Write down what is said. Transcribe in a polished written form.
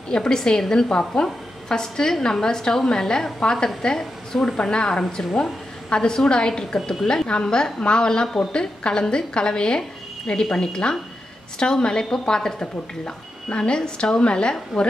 எப்படி செய்கிறதுன்னு பார்ப்போம். ஃபஸ்ட்டு நம்ம ஸ்டவ் மேலே பாத்திரத்தை சூடு பண்ண ஆரம்பிச்சிருவோம். அது சூடு ஆகிட்டு இருக்கிறதுக்குள்ளே நம்ம மாவெல்லாம் போட்டு கலந்து கலவையை ரெடி பண்ணிக்கலாம். ஸ்டவ் மேலே இப்போ பாத்திரத்தை போட்டுடலாம். நான் ஸ்டவ் மேலே ஒரு